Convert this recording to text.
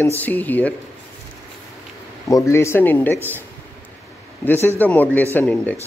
Can see here modulation index. This is the modulation index.